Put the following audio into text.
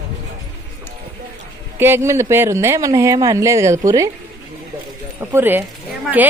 Cake మీద పేరుందే మన హేమ అనలేదు కదా పూరి. పూరి. కేక్.